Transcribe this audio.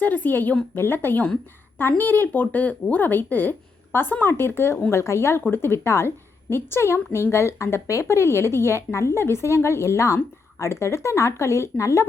பச்சரிசியையும் வெல்லத்தையும் தண்ணீரில் போட்டு ஊற வைத்து பசுமாட்டிற்கு உங்கள் கையால் கொடுத்துவிட்டால் நிச்சயம் நீங்கள் அந்த பேப்பரில் எழுதிய நல்ல விஷயங்கள் எல்லாம் அடுத்தடுத்த நாட்களில் நல்ல.